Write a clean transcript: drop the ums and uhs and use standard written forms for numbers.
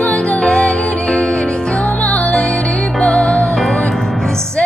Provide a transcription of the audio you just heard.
Like a lady, and you're my lady boy. He said.